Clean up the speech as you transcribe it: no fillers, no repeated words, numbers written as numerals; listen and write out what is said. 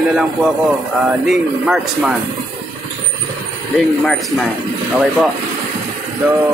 Na lang po ako, Ling Marksman. Ling Marksman. Okay po. So,